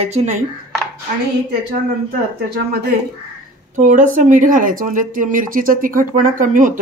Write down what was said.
नाही. आणि त्याच्यानंतर त्याच्यामध्ये थोडंसं मीठ घालायचं, म्हणजे ते मिरचीचा तिखटपणा कमी होतो.